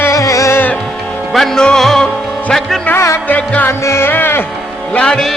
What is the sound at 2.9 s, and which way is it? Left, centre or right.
Music, left.